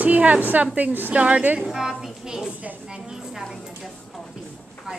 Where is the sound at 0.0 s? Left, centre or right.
Right.